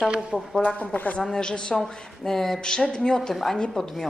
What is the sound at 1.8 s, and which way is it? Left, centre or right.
A woman's voice, centre.